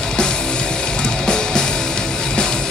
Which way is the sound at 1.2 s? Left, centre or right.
Centre.